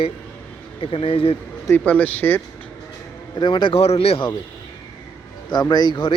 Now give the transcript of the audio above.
এখানে এই যে ত্রিপালের শেড, এরকম একটা ঘর হলে হবে। তো আমরা এই ঘরে।